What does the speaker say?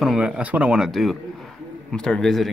That's what I want to do. I'm gonna start visiting.